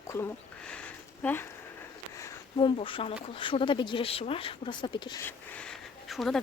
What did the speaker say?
Okulumu. Ve bomboş şu an okul. Şurada da bir giriş var. Burası da bir giriş. Şurada da.